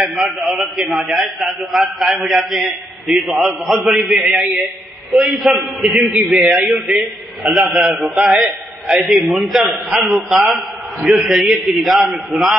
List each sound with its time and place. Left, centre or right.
0.0 s a man's voice: centre
7.4 s a man's voice: centre
7.9 s a man's voice: centre
9.8 s a man's voice: right
10.1 s a man's voice: centre